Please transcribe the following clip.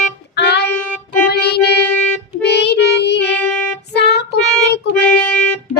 I কোমলিনী বেরিয়ে সা কোমল রে কোমল।